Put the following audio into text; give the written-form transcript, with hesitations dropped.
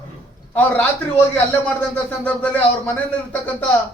ಅವ್ರು ರಾತ್ರಿ ಹೋಗಿ ಹಲ್ಲೆ ಮಾಡಿದಂಥ ಸಂದರ್ಭದಲ್ಲಿ ಅವ್ರ ಮನೆಯಲ್ಲಿರ್ತಕ್ಕಂಥ.